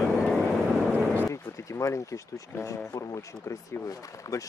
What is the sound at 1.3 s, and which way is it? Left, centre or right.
Speech, left.